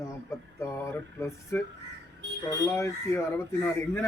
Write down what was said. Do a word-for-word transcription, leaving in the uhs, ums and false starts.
നാൽപ്പത്താറ് പ്ലസ് തൊള്ളായിരത്തി അറുപത്തിനാല് ഇങ്ങനെ.